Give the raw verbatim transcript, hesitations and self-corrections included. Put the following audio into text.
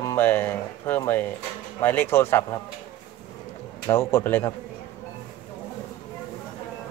เพิ่มหมายเลขโทรศัพท์ครับ เราก็กดไปเลยครับ